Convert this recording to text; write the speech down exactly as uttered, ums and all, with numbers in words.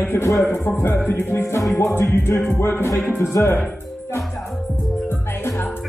Make it work. I'm from Perth. Can you please tell me what do you do for work and make it berserk? Doctor. Baker.